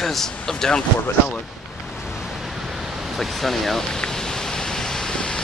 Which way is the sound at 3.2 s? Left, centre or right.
Centre.